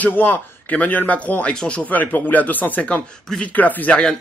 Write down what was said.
Je vois qu'Emmanuel Macron, avec son chauffeur, il peut rouler à 250 plus vite que la fusée Ariane.